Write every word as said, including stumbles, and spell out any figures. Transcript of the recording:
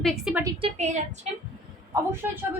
বেক্সি বাটিকটা পেয়ে যাচ্ছেন। অবশ্যই ছবি।